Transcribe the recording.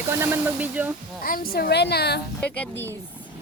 Ikaw naman mag-video. I'm Serena. Look at this.